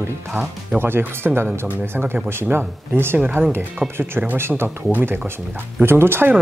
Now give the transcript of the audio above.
다 여과지에 흡수된다는 점을 생각해 보시면 rinsing을 하는 게 커피 추출에 훨씬 더 도움이 될 것입니다. 이 정도 차이로.